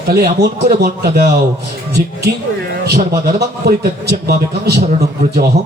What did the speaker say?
তাহলে এমন করে মনটা দাও যে কি সর্বধর্মাং পরিত্যাজ্য মামেকাং শরণং ব্রজ অহং।